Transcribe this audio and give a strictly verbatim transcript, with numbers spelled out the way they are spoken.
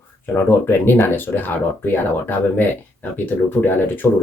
ကျွန်တော်တို့အတွက်နစ်နာတယ်ဆိုတဲ့ဟာတော့တွေ့ရတာပေါ့။ဒါပေမဲ့ပြည်သူလူထုတွေကလည်းတချို့လူ